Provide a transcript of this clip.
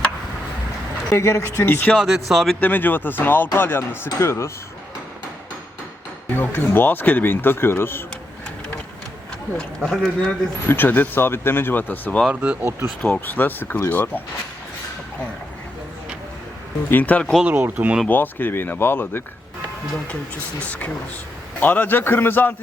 Geri kütüğünü 2 adet sabitleme cıvatasını altı alyanla sıkıyoruz. Boğaz kelebeğini takıyoruz. 3 adet sabitleme cıvatası vardı. 30 Torx'la sıkılıyor. Intercooler hortumunu boğaz kelebeğine bağladık. Gidon kelepçesini sıkıyoruz. Araca kırmızı anti